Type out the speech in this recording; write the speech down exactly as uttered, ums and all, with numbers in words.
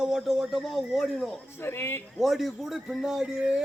ஓட்ட ஓட்டமா ஓடினோம். சரி. ஓடி கூட பின்னாடியே.